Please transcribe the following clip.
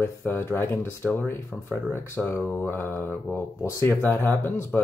With Dragon Distillery from Frederick. So we'll see if that happens. But.